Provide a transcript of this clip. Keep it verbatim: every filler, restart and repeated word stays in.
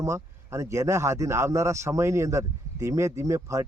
અને જેને આધીન આવનારા સમયની અંદર ધીમે ધીમે.